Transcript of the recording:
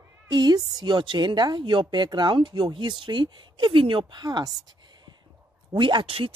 Is, your gender, your background, your history, even your past. We are treated.